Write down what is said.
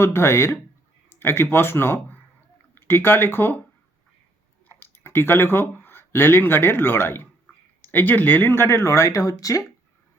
অধ্যায়ের একটি প্রশ্ন, টিকা লেখো, টিকা লেখো লেনিনগ্রাডের লড়াই। এই যে লেনিনগ্রাডের লড়াইটা হচ্ছে